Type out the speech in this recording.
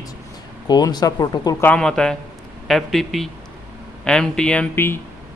कौन सा प्रोटोकॉल काम आता है? FTP, MTMP,